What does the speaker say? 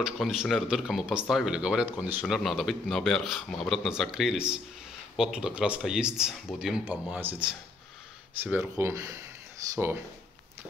Кондиционер дырка мы поставили, говорят, кондиционер надо быть наверх. Мы обратно закрылись. Вот туда краска есть, будем помазать сверху. Все.